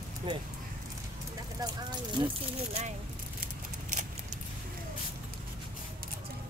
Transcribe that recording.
នេះ ដាក់កណ្ដឹងឲ្យស៊ីខ្លួនឯង។